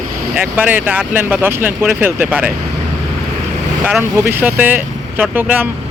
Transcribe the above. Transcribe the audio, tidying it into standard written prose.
একবারে এটা 8 লেন বা 10 লেন করে ফেলতে পারে। কারণ ভবিষ্যতে চট্টগ্রাম